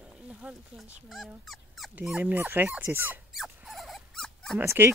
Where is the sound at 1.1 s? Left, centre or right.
Centre.